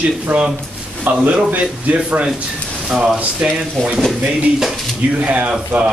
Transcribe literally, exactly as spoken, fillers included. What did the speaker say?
It from a little bit different uh, standpoint than maybe you have. Uh,